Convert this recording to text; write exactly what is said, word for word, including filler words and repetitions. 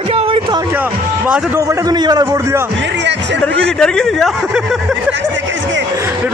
क्या वही था क्या? वहां से दो बटे तूने ये वाला फोड़ दिया। ये रिएक्शन डर गई थी, डर गई थी क्या? रिफ्लेक्स देखे इसके।